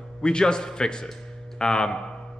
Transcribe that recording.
We just fix it.